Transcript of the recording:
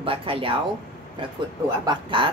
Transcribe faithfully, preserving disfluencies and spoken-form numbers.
Bacalhau, pra, a batata.